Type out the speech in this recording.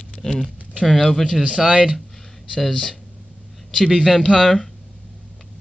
And turn it over to the side. It says Chibi Vampire.